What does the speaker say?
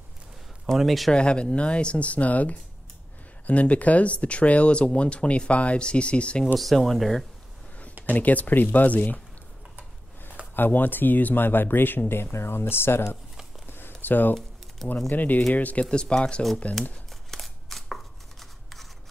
I want to make sure I have it nice and snug. And then because the Trail is a 125cc single cylinder and it gets pretty buzzy, I want to use my vibration dampener on this setup. So what I'm going to do here is get this box opened.